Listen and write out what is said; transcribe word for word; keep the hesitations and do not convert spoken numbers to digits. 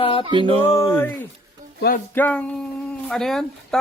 Pinoy. Huwag kang, ano yan?